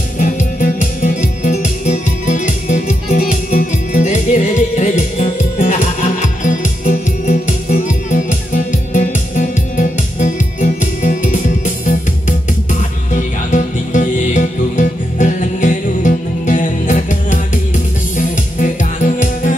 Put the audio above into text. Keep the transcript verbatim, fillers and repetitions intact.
Regi, regi, regi.